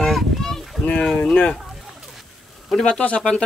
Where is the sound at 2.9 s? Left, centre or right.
Left.